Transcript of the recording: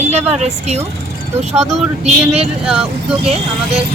Labour rescue তো সদর DM এর উদ্যোগে আমাদের।